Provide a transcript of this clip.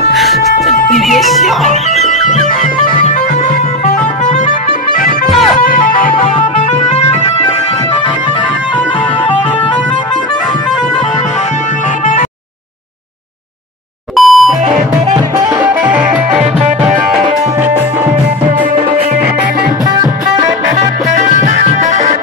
你别笑。